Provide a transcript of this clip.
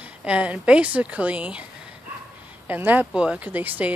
And basically, in that book, they